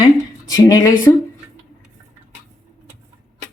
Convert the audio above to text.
છીણી લઈશું.